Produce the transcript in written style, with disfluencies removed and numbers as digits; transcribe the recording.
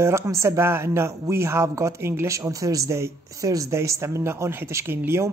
رقم 7 عندنا we have got English on Thursday. Thursday استعملنا on حيتاش كاين اليوم.